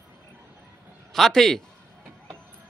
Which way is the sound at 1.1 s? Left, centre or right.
Centre.